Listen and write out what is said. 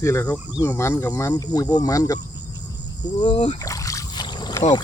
ที่แหละครับ มื้อมันกับมัน มื้อบ่มันกับ โอ้ย พ่อ